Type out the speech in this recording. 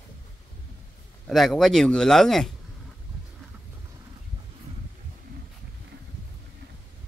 Ở đây cũng có nhiều người lớn nghe.